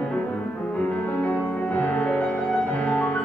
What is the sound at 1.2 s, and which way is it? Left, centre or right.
Music, left.